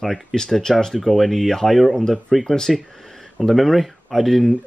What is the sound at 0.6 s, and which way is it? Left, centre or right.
Speech, left.